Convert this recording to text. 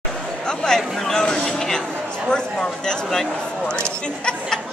I'll buy it for $1.50. It's worth more, but that's what I can afford.